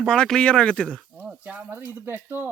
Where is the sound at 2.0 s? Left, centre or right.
Right.